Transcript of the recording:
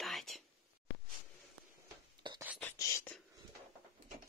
Кто-то стучит.